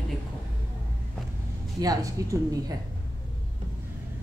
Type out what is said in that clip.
देखो, या इसकी चुन्नी है।